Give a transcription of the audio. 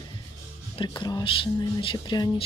Прикрашений, наче пряничний.